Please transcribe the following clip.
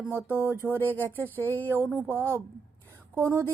মতো ঝরে গেছে সেই অনুভব। কোনোদিন।